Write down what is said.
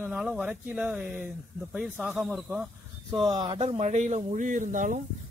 வறட்சியில் இந்த பயிர் சாகாமல் இருக்கும். ஸோ அடர் மழையில் முழுகி இருந்தாலும்.